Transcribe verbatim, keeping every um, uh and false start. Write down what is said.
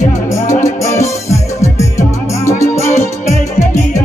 आधार card, कैसे लिया आधार card, कैसे लिया।